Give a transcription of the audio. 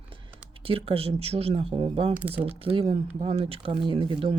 Втірка жемчужна, голуба, з золотливим, баночка, невідомо.